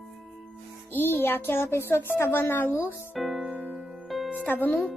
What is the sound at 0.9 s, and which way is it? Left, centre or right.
A child's voice, left.